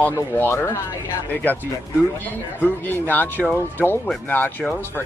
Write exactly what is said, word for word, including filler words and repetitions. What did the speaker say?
On the water. Uh, yeah. They got the Oogie Boogie Nacho Dole Whip Nachos for